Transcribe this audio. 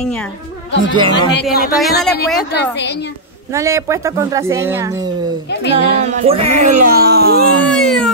No tiene. No tiene, todavía no le he puesto. No le he puesto contraseña. No, no le he puesto.